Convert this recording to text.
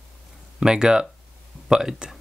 Megabyte.